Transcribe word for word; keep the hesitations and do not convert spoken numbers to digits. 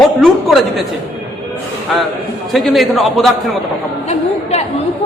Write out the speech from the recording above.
Vote লুট করে জিতেছে, সেই জন্য এই ধরনের অপদার্থের মতো কথা বলছে। মুখ মুখ।